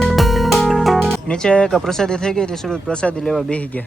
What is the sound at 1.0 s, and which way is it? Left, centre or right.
Music, left.